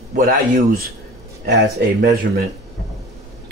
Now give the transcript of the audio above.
What I use as a measurement.